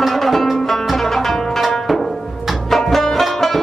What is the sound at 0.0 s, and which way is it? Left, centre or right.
Music, centre.